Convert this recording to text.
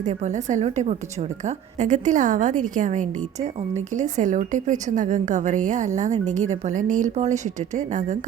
ഇതേപോലെ sello tape ഒട്ടിച്ചു കൊടുക്കുക. നഖത്തിലാവാതിരിക്കാൻ വേണ്ടിയിട്ട് ഒന്നുകിൽ സെല്ലോ ടേപ്പ് വെച്ച് നഖം കവർ ചെയ്യുക, അല്ലാന്നുണ്ടെങ്കിൽ ഇതേപോലെ നെയിൽ പോളിഷ് ഇട്ടിട്ട് നഖം